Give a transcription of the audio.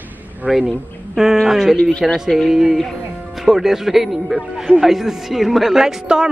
Raining. Actually, we cannot say 4 days raining, but I didn't see in my life. Like storm.